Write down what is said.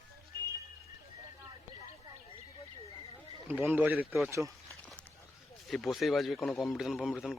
বন্ধ আছে দেখতে পাচ্ছ, এই বসেই বাজবে, কোনো কম্পিটিশন ফম্পিটিশন।